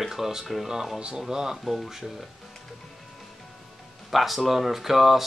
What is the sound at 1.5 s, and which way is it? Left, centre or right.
Speech, centre.